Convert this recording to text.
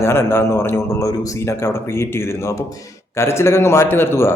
ഞാനല്ല എന്ന് പറഞ്ഞുകൊണ്ടുള്ള ഒരു സീനൊക്കെ അവിടെ ക്രിയേറ്റ് ചെയ്തിരുന്നു. അപ്പം കരച്ചിലൊക്കെ അങ്ങ് മാറ്റി നിർത്തുക.